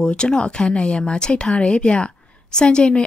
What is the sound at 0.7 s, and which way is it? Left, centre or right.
A woman's voice, left.